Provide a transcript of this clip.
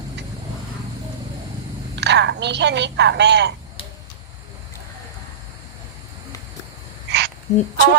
ค่ะ มีแค่นี้ค่ะแม่ ชุด